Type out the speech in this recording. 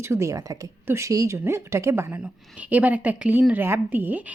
কিছু দেওয়া থাকে, তো সেই জন্য ওটাকে বানানো। এবার একটা ক্লিন র্যাপ দিয়ে।